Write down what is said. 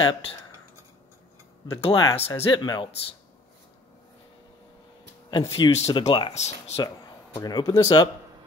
The glass as it melts and fuse to the glass. So we're going to open this up.